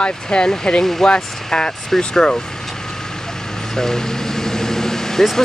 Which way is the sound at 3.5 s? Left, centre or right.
Centre.